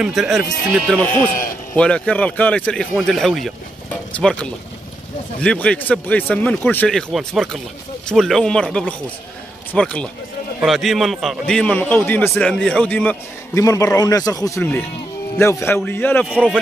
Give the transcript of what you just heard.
حتى 1600 درهم الخوت، ولكن راه ال qualité الاخوان ديال الحوليه تبارك الله. اللي بغى يكسب بغى يسمن كلشي الاخوان تبارك الله. تولعوا مرحبا بالخوت تبارك الله. راه ديما نقا ديما نقا وديما سلعه مليحة، وديما ديما نبرعوا الناس الخوت في المليح، لا في حوليه لا في خروف.